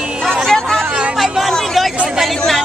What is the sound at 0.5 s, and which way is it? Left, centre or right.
Hubbub, centre.